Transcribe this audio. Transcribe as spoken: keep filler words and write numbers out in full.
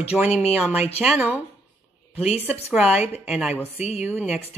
Joining me on my channel. Please subscribe, and I will see you next time.